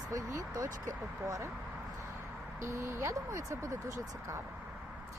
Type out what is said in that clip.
Свої точки опори. І я думаю, це буде дуже цікаво.